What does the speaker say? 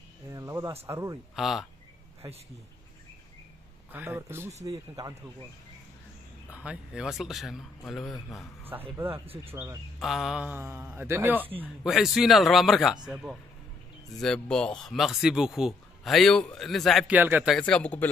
Labadaas carruuri maxay isku yihiin? Kan dhabarka lagu siday iyo kan gacanta lagu wado. Hay, waa isla dhasheen, waa labada ma. Saaxiibadaha kasoo jawaabaan. Ah, daniyo. Waxay isku yihiin. Waxay isu yihiin la rabaa marka. Sebo. Zebo, merci beaucoup. Hayo, nin saaxiibkii halkaa taagay isagaa ku.